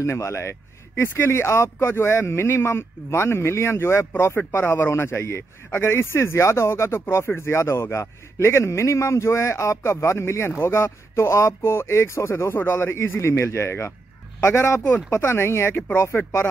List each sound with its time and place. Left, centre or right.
0.0 s a man's voice: left